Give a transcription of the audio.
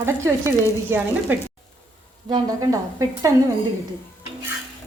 അടച്ചു വെച്ച് വേവിക്കുകയാണെങ്കിൽ പെട്ടെന്ന് ഇതാണ്ട കണ്ട, പെട്ടെന്ന് വെന്ത് കിട്ടും.